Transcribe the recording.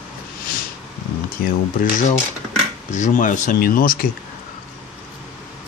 Вот я его прижал, прижимаю сами ножки.